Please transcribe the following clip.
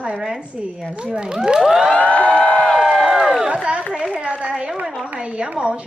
係 Rancy 楊偲泳。咁如果大家睇戲啦，但係因為我係而家網。